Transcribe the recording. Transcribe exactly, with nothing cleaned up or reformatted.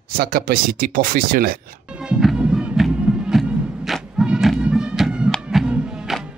sa capacité professionnelle.